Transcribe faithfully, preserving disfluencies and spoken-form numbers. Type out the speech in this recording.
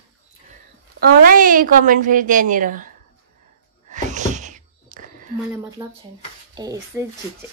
आउला है कमेन्ट फेरि त्यहाँनिर। मलाई मतलब छैन। ए, यस्तै ठिक छ।